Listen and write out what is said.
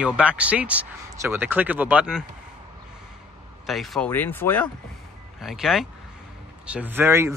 Your back seats. So with the click of a button, they fold in for you. Okay, so very,